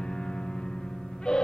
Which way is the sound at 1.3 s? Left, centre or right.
Left.